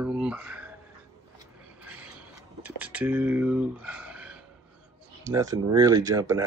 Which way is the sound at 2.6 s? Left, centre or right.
Centre.